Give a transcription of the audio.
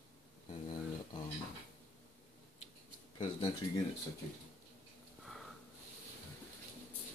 And then the Presidential Unit Citation.